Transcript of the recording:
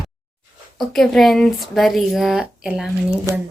Okay friends, ಬರ್ರಿ ಈಗ ಎಲ್ಲ ಮನೆಗೆ ಬಂದು.